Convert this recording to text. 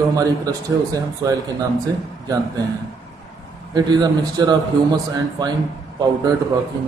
हमारी क्रस्ट है उसे हम सॉइल के नाम से जानते हैं। It is a mixture of humus and fine powdered rocky.